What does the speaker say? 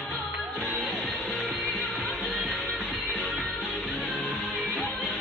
(no speech)